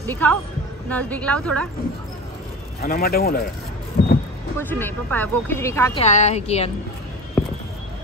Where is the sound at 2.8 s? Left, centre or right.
Left.